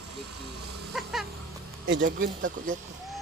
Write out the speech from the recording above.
Jackie. Eh, jaga ni takut jatuh.